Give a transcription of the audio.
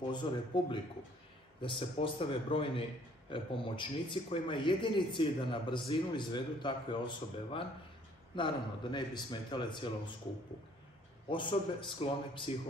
Upozore publiku, da se postave brojni pomoćnici kojima je jedini cilj da na brzinu izvedu takve osobe van, naravno da ne bi smetale cijelom skupu. Osobe sklone.